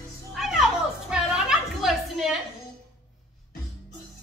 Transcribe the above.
I got a little sweat on, I'm glistening.